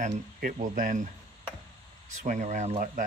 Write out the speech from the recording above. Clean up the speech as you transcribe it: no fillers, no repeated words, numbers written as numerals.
And it will then swing around like that.